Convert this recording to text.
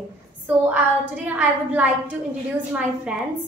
So today I would like to introduce my friends.